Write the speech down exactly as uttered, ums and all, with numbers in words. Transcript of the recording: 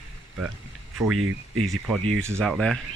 But for all you EasyPod users out there,